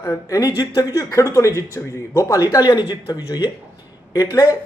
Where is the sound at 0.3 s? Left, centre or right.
Left.